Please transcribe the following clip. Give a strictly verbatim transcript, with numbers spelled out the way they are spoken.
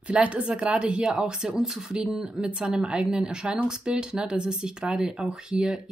Vielleicht ist er gerade hier auch sehr unzufrieden mit seinem eigenen Erscheinungsbild, ne, dass er sich gerade auch hier